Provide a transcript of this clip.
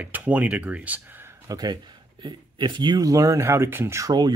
20 degrees. Okay, if you learn how to control